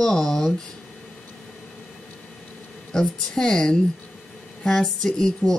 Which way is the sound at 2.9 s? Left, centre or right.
Centre.